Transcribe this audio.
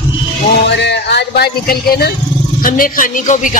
और आज बाहर निकल के ना हमने खानी को भी।